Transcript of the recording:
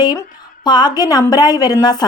ഭാഗ്യ നമ്പറായി വരുന്ന.